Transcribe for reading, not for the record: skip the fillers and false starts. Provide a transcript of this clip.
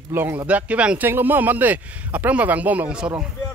Along ladak kevang chenglo ma mande aphrang ma vangbom labangso arong?